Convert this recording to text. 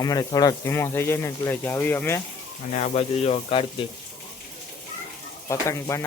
હમણાં થોડાક ધીમો થઈ જાય ને એટલે જાવી અમે. અને આ બાજુ જો કાર્તિક પતંગ બના.